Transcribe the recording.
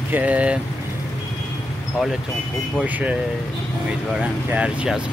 که حالتون خوب باشه. امیدوارم که هرچی از.